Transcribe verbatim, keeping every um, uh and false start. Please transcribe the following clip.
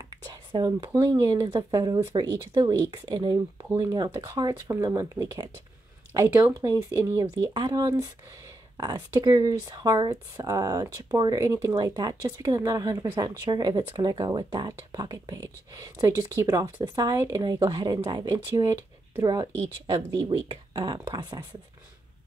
So I'm pulling in the photos for each of the weeks and I'm pulling out the cards from the monthly kit. I don't place any of the add-ons, uh, stickers, hearts, uh, chipboard, or anything like that, just because I'm not a hundred percent sure if it's gonna go with that pocket page. So I just keep it off to the side and I go ahead and dive into it throughout each of the week, uh, processes.